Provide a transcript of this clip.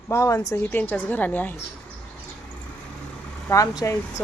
भावांचंही त्यांच्याच घराने आहे. तर आमच्या आईचं.